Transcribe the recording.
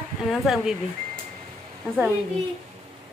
Ano sa ang bibi? Ano sa ang bibi?